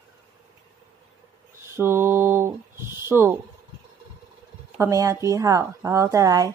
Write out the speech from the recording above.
叔叔，后面要句号，然后再来。